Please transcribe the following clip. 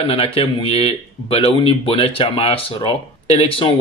Nana kɛ mun ye? Balawu ni bɔnɛ caman sɔrɔ élection.